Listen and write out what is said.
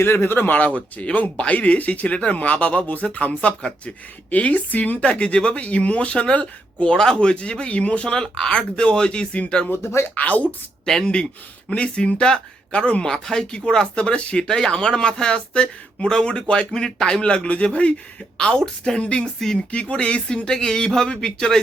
জেলের ভেতরে মারা হচ্ছে এবং বাইরে সেই ছেলেটার মা বাবা বসে থামস আপ খাচ্ছে। এই সিনটাকে যেভাবে ইমোশনাল করা হয়েছে, যেভাবে ইমোশনাল আর্ক দেওয়া হয়েছে এই সিনটার মধ্যে, ভাই আউটস্ট্যান্ডিং। মানে এই সিনটা কারোর মাথায় কি করে আসতে পারে সেটাই আমার মাথায় আসতে মোটামুটি কয়েক মিনিট টাইম লাগলো যে ভাই আউটস্ট্যান্ডিং সিন, কি করে এই সিনটাকে এইভাবে পিকচারাইজ।